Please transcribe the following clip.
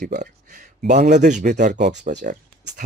Bangladesh Betar Cox's Bazar.